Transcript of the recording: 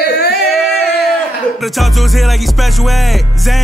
The talk to his head like he's special ed. Zan.